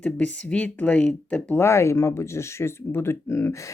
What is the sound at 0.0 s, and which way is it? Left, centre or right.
Speech, left.